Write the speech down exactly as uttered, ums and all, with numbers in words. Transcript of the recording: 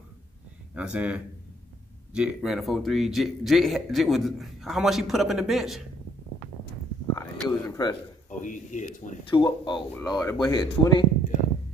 You know what I'm saying? Jit ran a four three. Jit, Jit, Jit was, how much he put up in the bench? It was impressive. Oh, he, he had twenty. Two up. Oh, Lord. That boy had twenty? Yeah.